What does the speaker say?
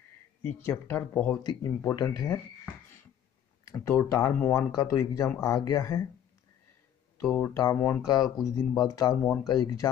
ये चैप्टर बहुत ही इम्पोर्टेंट है। तो टर्म 1 का तो एग्ज़ाम आ गया है, तो टर्म 1 का कुछ दिन बाद टर्म 1 का एग्ज़ाम।